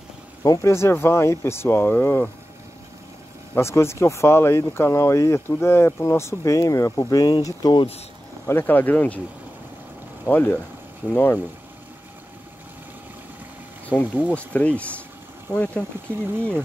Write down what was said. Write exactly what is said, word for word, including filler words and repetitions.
Vamos preservar aí, pessoal. Eu... As coisas que eu falo aí no canal aí, tudo é pro nosso bem, meu. É pro bem de todos. Olha aquela grande. Olha, que enorme. São duas, três. Olha, tem uma pequenininha.